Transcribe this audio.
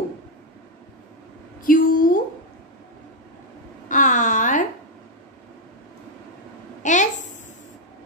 Q, R, S.